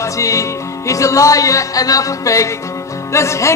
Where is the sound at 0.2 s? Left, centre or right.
Left.